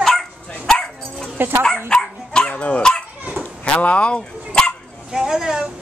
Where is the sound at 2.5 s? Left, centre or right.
Left.